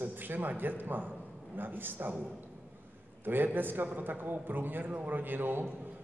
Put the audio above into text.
Se třema dětma na výstavu, to je dneska pro takovou průměrnou rodinu.